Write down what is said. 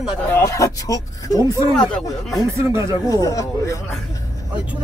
아, 몸 쓰는 하자고요. 몸 쓰는 거 하자고. 아니.